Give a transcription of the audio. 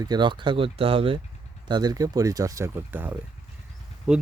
রক্ষা করতে হবে, তাদেরকে পরিচর্যা করতে হবে।